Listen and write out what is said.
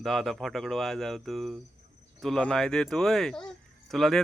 दादा फटाकडं वाजवतो. तुला नाही देत होय, तुला देत.